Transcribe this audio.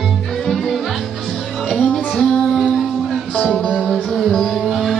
Anytime she goes away.